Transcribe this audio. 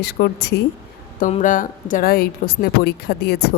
শেষ করছি। তোমরা যারা এই প্রশ্নে পরীক্ষা দিয়েছো।